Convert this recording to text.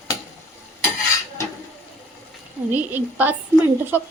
आणि एक 5 मिनटं फक्त.